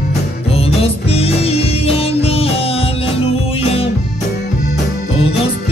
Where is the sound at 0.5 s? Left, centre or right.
Centre.